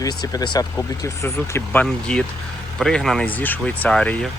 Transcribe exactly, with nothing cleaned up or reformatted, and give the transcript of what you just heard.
двісті п'ятдесят кубиків, Suzuki Bandit, пригнаний зі Швейцарії.